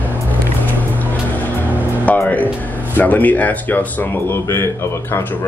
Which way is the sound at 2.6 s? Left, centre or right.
Left.